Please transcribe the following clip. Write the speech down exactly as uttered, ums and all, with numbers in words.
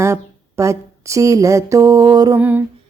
പച്ചില തോറും.